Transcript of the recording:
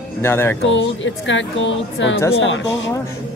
No, there it goes. Gold. It's got gold. Oh, it does have a gold wash?